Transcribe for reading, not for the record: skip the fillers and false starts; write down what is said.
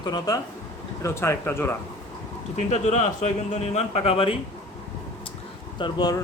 সচেতনতা, এটা হচ্ছে আরেকটা জোড়া। তো তিনটা জোড়া: আশ্রয়কেন্দ্র নির্মাণ, পাকা বাড়ি, তারপর।